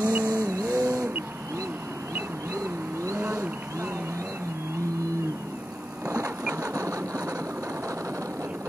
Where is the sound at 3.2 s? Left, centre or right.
Right.